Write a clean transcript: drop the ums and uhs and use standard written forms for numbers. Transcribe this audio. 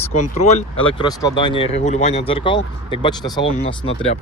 Контроль, електроскладання і регулювання дзеркал. Як бачите, салон у нас на тряпку.